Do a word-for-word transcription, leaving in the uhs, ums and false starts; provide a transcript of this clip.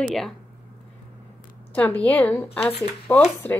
También hace postres.